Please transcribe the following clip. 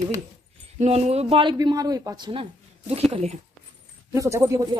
भाई। नोनू बालक बीमार होए पाछे ना दुखी कर ले हैं। मैं सोचा गोदी गोदी।